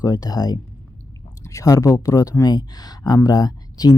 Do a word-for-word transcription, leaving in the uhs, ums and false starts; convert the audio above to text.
করতে হয়। সর্বপ্রথমে আমরা।